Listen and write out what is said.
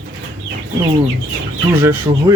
Ну, дуже шугливо.